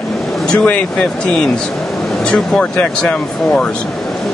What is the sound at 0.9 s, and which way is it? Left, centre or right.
Speech, centre.